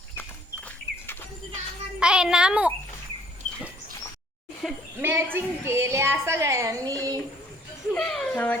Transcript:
अय नामो. मॅचिंग केल्या सगळ्यांनी.